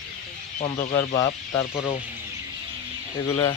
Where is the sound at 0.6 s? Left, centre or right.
Left.